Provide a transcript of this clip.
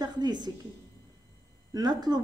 تقديسك. نطلب.